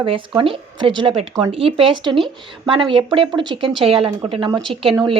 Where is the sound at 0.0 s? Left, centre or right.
Right.